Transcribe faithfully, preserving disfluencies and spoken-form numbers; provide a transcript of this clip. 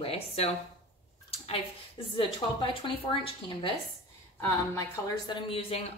So I've, this is a twelve by twenty-four inch canvas. Um, my colors that I'm using